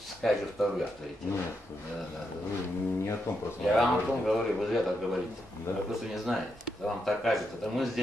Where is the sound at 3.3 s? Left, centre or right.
Left.